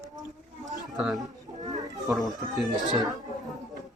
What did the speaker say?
সুতরাং পরবর্তীতে নিশ্চয়।